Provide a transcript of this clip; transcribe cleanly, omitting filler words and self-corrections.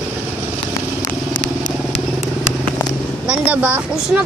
Ganda ba? Uso na.